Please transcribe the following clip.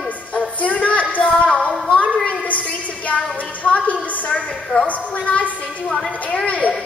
Do not dawdle wandering the streets of Galilee talking to servant girls when I send you on an errand.